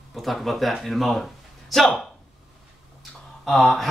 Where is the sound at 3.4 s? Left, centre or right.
Centre.